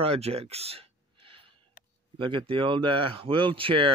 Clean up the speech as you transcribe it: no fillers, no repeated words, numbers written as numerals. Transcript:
Projects. Look at the old wheelchair.